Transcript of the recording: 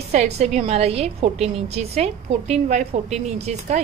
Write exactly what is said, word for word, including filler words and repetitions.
इस साइड से भी हमारा ये फोर्टीन इंचेस है, fourteen by fourteen inches का।